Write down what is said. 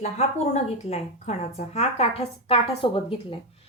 हा पूर्ण घेतला आहे खणाचा, हा काठासोबत घेतला आहे.